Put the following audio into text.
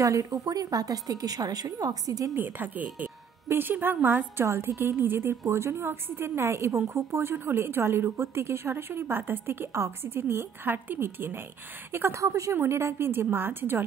জলের উপরের বাতাস থেকে সরাসরি অক্সিজেন নিয়ে থাকে। বেশিরভাগ মাছ জল থেকেই নিজেদের প্রয়োজনীয় অক্সিজেন নেয় এবং খুব প্রয়োজন হলে জলের উপর থেকে সরাসরি বাতাস থেকে অক্সিজেন নিয়ে ঘাটতি মিটিয়ে নেয়। একথা অবশ্যই মনে রাখবেন যে মাছ জল।